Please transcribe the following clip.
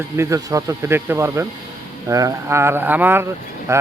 নিজের স্বচক্ষে দেখতে পারবেন। আর আমার